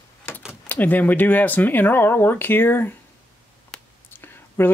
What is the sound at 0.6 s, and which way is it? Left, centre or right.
Speech, left.